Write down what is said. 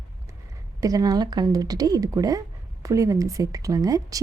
இப்போ இதை நல்லா கலந்து விட்டுட்டு இது கூட புளி வந்து சேர்த்துக்கலாங்க.